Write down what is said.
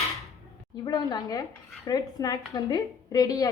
இவ்வளோ தாங்க bread snacks வந்து ரெடி.